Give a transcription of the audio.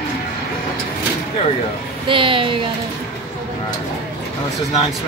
There we go. There, you got it. All right. Oh, it says 9.